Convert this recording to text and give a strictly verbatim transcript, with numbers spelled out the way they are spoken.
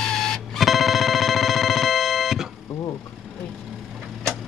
Ooh,